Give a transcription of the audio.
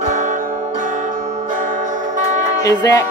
Is that